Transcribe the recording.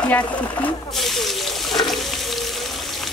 পেঁয়াজ কুচি।